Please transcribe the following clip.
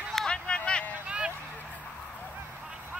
Wait, wait, wait.